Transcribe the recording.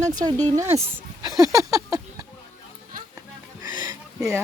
Nagsardinas. Yeah.